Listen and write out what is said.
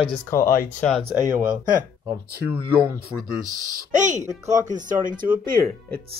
I just call iChat AOL. Heh. I'm too young for this. Hey! The clock is starting to appear. It's